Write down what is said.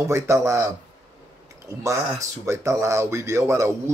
Vai estar lá o Márcio, vai estar lá o Eliel Araújo.